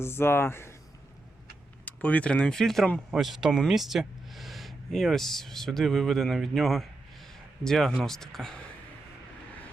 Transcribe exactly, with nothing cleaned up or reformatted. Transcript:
За повітряним фільтром, ось в тому місці. І ось сюди виведена від нього діагностика.